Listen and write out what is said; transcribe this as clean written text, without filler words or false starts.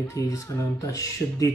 थी जिसका नाम था शुद्धि।